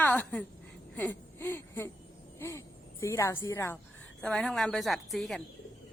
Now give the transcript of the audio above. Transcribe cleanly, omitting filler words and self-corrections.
ว สีเราสีเรา สมัยทำงานบริษัทสีกัน